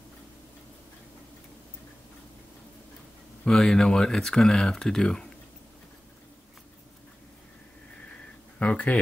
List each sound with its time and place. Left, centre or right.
3.4 s speech: centre
8.5 s speech: centre